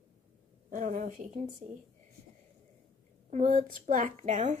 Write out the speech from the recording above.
I don't know if you can see. Well, it's black now.